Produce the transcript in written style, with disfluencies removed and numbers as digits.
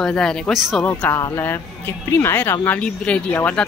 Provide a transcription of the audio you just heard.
Vedere questo locale che prima era una libreria, guardate.